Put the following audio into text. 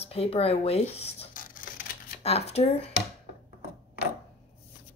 Paper I waste after.